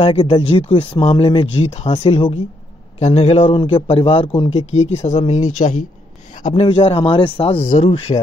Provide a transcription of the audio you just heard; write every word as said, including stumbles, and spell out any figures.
है कि दलजीत को इस मामले में जीत हासिल होगी? क्या निखिल और उनके परिवार को उनके किए की सज़ा मिलनी चाहिए? अपने विचार हमारे साथ ज़रूर शेयर।